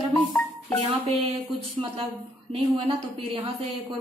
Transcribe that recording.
में फिर यहाँ पे कुछ मतलब नहीं हुआ ना, तो फिर यहाँ से।